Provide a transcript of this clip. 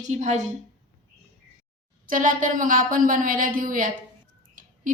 भाजी. चला तर मग आपण बनवायला घेऊयात.